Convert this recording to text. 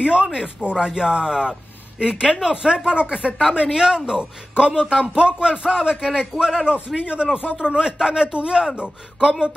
Por allá. Y que él no sepa lo que se está meneando, como tampoco él sabe que la escuela los niños de nosotros no están estudiando, como